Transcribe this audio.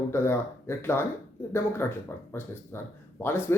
ఉంటుందా ఎట్లా అని డెమోక్రాట్లు ప్రశ్నిస్తున్నారు. వాళ్ళ స్వేచ్ఛ.